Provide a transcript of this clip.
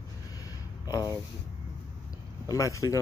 I'm actually going